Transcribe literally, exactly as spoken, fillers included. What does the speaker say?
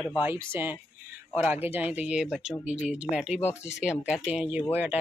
Wipes हैं। और आगे जाएं तो ये बच्चों की जी ज्योमेट्री बॉक्स जिसके हम कहते हैं, ये वो।